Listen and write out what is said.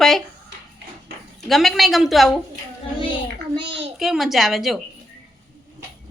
ભાઈ, ગમે કે નહીં ગમતું આવું? કેવી મજા આવે જો.